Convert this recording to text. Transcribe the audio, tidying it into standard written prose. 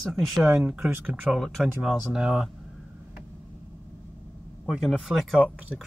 Recently showing cruise control at 20 miles an hour. We're going to flick up the